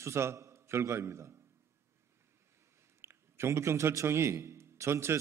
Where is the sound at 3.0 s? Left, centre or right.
Right.